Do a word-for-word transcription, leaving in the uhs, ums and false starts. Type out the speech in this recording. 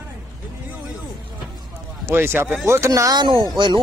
Woi, siapa? Woi, kena anu. Woi, lu.